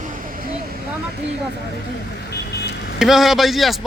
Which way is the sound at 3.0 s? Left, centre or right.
Centre.